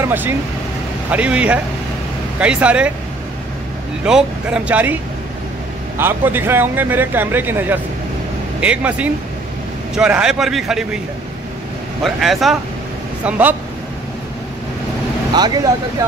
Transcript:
Machine खड़ी हुई है, कई सारे लोग कर्मचारी आपको दिख रहे होंगे मेरे कैमरे की नज़र से। एक मशीन चौराहे पर भी खड़ी हुई है और ऐसा संभव आगे जाकर के।